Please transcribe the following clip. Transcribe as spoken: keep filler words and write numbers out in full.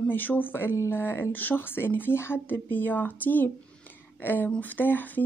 لما يشوف الشخص ان في حد بيعطيه مفتاح في.